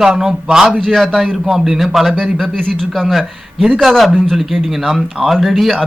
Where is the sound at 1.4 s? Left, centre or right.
Centre.